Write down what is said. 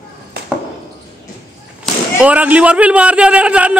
और अगली बार फिर मार दिया, देखो रन।